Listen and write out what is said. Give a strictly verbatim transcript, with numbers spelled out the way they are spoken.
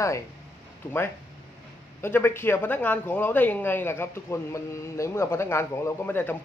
ถูกไหม เราจะไปเคลียร์พนักงานของเราได้ยังไงล่ะครับ ทุกคนมันในเมื่อพนักงานของเราก็ไม่ได้ทำ